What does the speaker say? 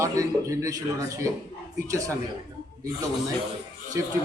జనరేషన్లో నడిచే ఫీచర్స్ అన్నీ దీంట్లో ఉన్నాయి. సేఫ్టీ.